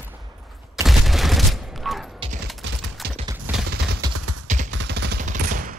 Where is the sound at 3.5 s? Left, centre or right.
Centre.